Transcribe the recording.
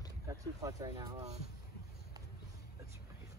Got two putts right now. That's right.